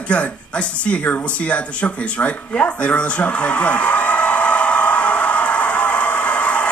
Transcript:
Good. Nice to see you here. We'll see you at the showcase, right? Yes. Later on the show. Okay, good.